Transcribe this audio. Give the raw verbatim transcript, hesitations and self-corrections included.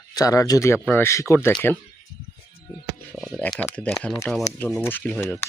চারার যদি আপনারা শিকড় দেখেন, আমাদের এক হাতে দেখানোটা আমার জন্য মুশকিল হয়ে যাচ্ছে।